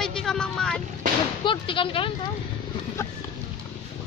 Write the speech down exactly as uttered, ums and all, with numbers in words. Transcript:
Hindi ka mangmangan. Nagport, tikan ka lang.